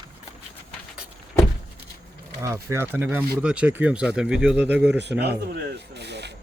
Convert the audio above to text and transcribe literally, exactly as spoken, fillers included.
Ha, fiyatını ben burada çekiyorum zaten. Videoda da görürsün abi. Yazdı buraya üstüne zaten.